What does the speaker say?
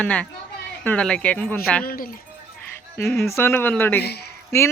ನೋಡಲ್ಲ ಹೆಂಗ್ ಕುಂತ. ಸೋನು ಬಂದ್ ನೋಡಿ. ನೀನು.